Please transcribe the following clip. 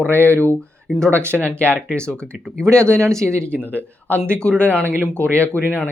കുറേ ഒരു introduction and ക്യാരക്ടേഴ്സും ഒക്കെ കിട്ടും. ഇവിടെ അത് തന്നെയാണ് ചെയ്തിരിക്കുന്നത്. അന്തിക്കുരുടനാണെങ്കിലും കൊറിയ കുര്യനാണെങ്കിലും.